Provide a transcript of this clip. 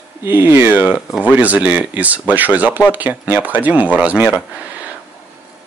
И вырезали из большой заплатки необходимого размера.